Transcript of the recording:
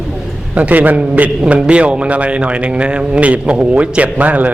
บางทีมันบิดมันเบี้ยวมันอะไรหน่อยหนึ่งนะหนีบโอ้โหเจ็บมากเลย